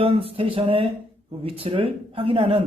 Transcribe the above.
Station의 그 위치를 확인하는.